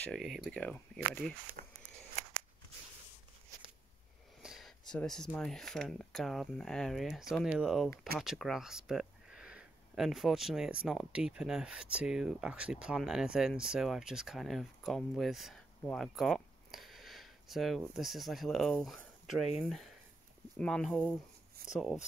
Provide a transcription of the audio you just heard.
Show you, here we go. You ready? So this is my front garden area. It's only a little patch of grass, but unfortunately it's not deep enough to actually plant anything, so I've just kind of gone with what I've got. So this is like a little drain manhole sort of.